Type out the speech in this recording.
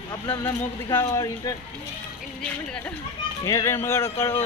अपना अपना मुख दिखाओ और एंटरटेनमेंट करो।